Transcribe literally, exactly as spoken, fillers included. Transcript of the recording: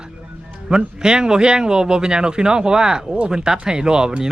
มันแพงบ่แพงบ่บ่เป็นหยังดอกพี่น้องเพราะว่าโอ้เพิ่นตัดให้รอบนี้